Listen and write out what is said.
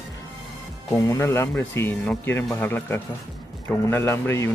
Con un alambre, si no quieren bajar la caja, con un alambre y